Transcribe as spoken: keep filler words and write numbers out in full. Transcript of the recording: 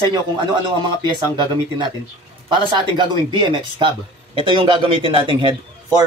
Sa inyo kung ano-ano ang mga piyesa ang gagamitin natin para sa ating gagawing B M X cab. Ito yung gagamitin nating head four.